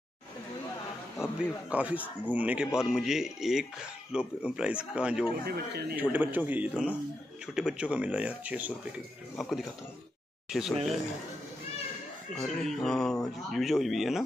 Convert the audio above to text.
अभी काफ़ी घूमने के बाद मुझे एक लो प्राइस का जो छोटे बच्चों की ये तो ना, छोटे बच्चों का मिला यार 600 रुपये के। आपको दिखाता हूँ, 600 रुपये है। अरे हाँ, यूजो भी है ना।